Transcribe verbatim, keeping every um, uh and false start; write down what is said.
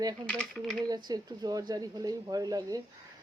এখন যা শুরু হয়ে গেছে, একটু জ্বর জারি হলেই ভয় লাগে।